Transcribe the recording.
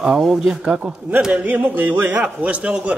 A ovdje kako? Ne, nije moglo, ovo je jako, ovo je stojalo gore.